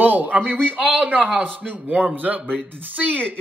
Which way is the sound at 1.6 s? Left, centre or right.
Right.